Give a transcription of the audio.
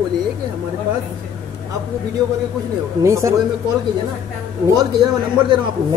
बोलिए कि हमारे पास आपको वीडियो करके कुछ नहीं होगा। नहीं सर। आप में कॉल कीजिए ना, कॉल कीजिए ना, मैं नंबर दे रहा हूँ आपको।